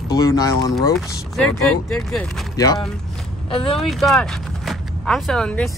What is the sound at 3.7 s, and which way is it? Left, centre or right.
Speech, centre.